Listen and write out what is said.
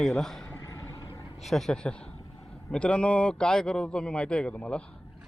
गेला. श श श. मित्रांनो, काय करत होतो मी माहिती आहे का तुम्हाला?